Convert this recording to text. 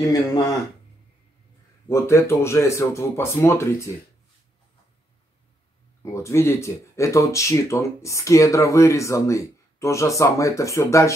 Именно вот это уже, если вот вы посмотрите, вот видите, это вот щит, он с кедра вырезанный. То же самое, это все дальше.